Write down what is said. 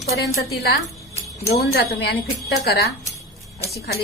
पर्यंत तिला घेऊन जा तुम्ही आणि फिट्ट करा अशी खाली.